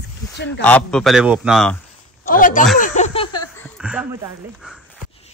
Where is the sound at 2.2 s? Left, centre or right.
Left.